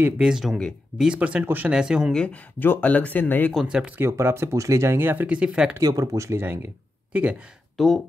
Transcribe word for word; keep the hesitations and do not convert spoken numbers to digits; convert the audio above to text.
Based होंगे, बीस percent question ऐसे होंगे जो अलग से नए कॉन्सेप्ट्स के ऊपर आपसे पूछ लिए जाएंगे या फिर किसी फैक्ट के ऊपर पूछ लिए जाएंगे, ठीक है। तो।